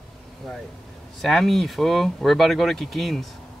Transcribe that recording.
Right. Sammy, fool. We're about to go to Kikin's.